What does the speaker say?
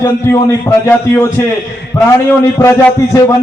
જંતુઓની પ્રજાતિઓ છે, પ્રાણીઓની પ્રજાતિ છે.